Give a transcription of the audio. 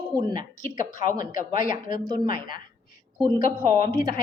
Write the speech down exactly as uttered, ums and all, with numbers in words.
คุณน่ะคิดกับเขาเหมือนกับว่าอยากเริ่มต้นใหม่นะ คุณก็พร้อมที่จะให้